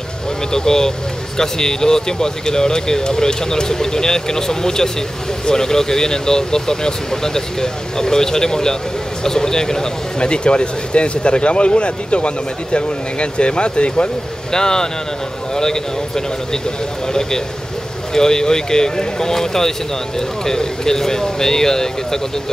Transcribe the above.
Hoy me tocó casi los dos tiempos, así que la verdad que aprovechando las oportunidades, que no son muchas, y bueno, creo que vienen dos torneos importantes, así que aprovecharemos las oportunidades que nos dan. Metiste varias asistencias, ¿te reclamó alguna, Tito, cuando metiste algún enganche de más? ¿Te dijo algo? No, la verdad que no, un fenómeno Tito. La verdad que hoy que, como estaba diciendo antes, que él me diga de que está contento.